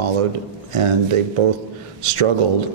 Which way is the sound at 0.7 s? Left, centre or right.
Right.